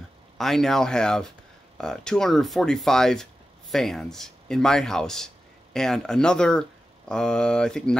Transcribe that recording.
I now have 245 fans in my house and another, I think